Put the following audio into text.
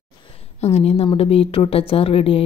അങ്ങനെ നമ്മുടെ ബീറ്റ്റൂട്ട് അച്ചാർ റെഡിയായി.